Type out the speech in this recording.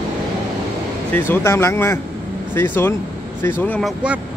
40 ตามหลังมา 40 40 ก็มาวับ